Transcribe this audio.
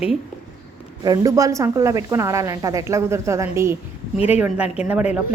రెండు బాల్ సంకల్లో పెట్టుకొని ఆడాలంట, అది ఎట్లా కుదురుతుందండి? మీరే చూడండి, దాని కింద పడే లోపల.